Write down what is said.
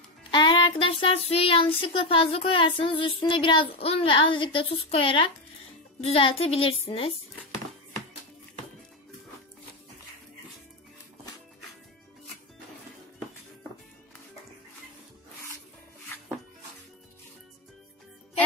Eğer arkadaşlar suyu yanlışlıkla fazla koyarsanız üstüne biraz un ve azıcık da tuz koyarak düzeltebilirsiniz.